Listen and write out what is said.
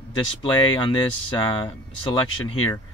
display on this selection here.